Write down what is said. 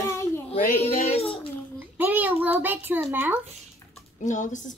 Right, you guys? Maybe a little bit to the mouth? No, this is